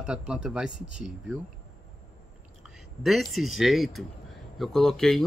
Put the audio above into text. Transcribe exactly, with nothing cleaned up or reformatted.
A planta vai sentir, viu? Desse jeito, eu coloquei.